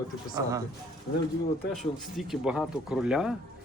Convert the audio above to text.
Писати. Мене удивило те, що стільки багато кроля.